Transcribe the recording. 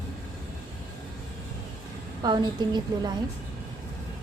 2.75 घेतलेला आहे.